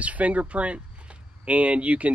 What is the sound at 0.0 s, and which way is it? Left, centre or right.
Speech, right.